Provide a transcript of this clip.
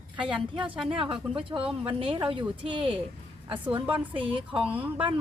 ขยันเที่ยว Channel ค่ะคุณผู้ชม วันนี้เราอยู่ที่สวนบอนสีของบ้าน